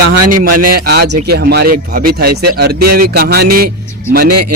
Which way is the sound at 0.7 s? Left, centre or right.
Right.